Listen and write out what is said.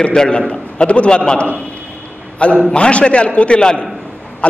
ಅಂತ ಅದ್ಭುತವಾದ ಮಾತು. ಅದು ಮಹಾಶ್ವೇತೆ ಅಲ್ಲಿ ಕೂತಿಲ್ಲ, ಅಲ್ಲಿ.